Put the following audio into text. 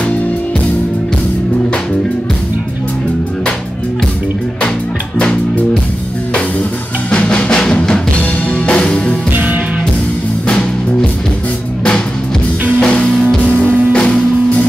(no speech)